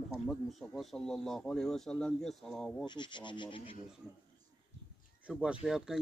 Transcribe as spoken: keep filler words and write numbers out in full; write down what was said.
Muhammad Mustafa sallallohu alayhi vasallamga salovat va salomlarimiz bo'lsin. Shu boshlayotgan.